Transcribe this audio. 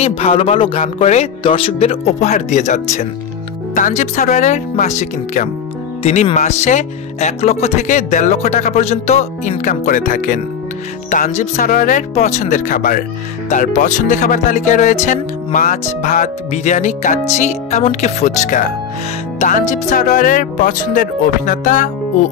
ভালো ভালো গান করে দর্শকদের উপহার দিয়ে যাচ্ছেন। তানজিব সারোয়ারের মাসিক ইনকাম, তিনি মাসে 1 লক্ষ থেকে 1.5 লক্ষ টাকা পর্যন্ত ইনকাম করে থাকেন। তানজিব সারোয়ারের পছন্দের খাবার, তার পছন্দের খাবার তালিকায় রয়েছেন মাছ, ভাত, বিরিয়ানি, কাচ্চি, এমনকি ফুচকা। তানজিব সারোয়ারের পছন্দের অভিনেতা ও